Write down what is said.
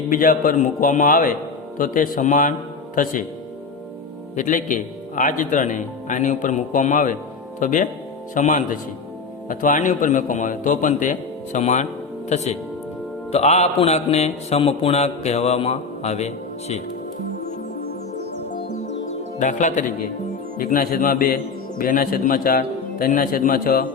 એકબીજા પર મૂકવામાં આવે તો તે સમાન થશે. એટલે કે આ ચિત્રને આની ઉપર મૂકવામાં આવે તો બે સમાન થશે, અથવા આની ઉપર મૂકવામાં આવે તો પણ તે સમાન થશે. તો આ અપૂર્ણાંકને સમઅપૂર્ણાંક કહેવામાં આવે છે. દાખલા તરીકે 1ના છેદમાં 2, 2ના છેદમાં 4, 3ના છેદમાં 6.